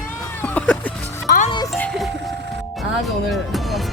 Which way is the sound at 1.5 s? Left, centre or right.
Centre.